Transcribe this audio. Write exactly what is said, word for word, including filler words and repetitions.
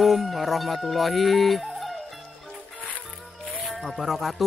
Warahmatullahi wabarakatuh.